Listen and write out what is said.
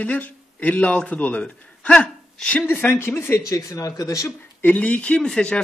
56 da olabilir. Heh, şimdi sen kimi seçeceksin arkadaşım? 52'yi mi seçersin?